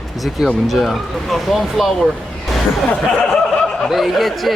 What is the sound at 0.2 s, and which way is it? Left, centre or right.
Speech, centre.